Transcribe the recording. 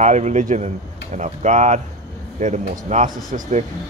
Religion and of God. They're the most narcissistic.